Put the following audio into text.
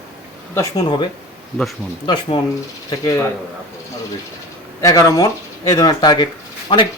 10 মণ হবে। 10 মণ। 10 মণ থেকে 11 মণ এই ধরনের টার্গেট অনেক।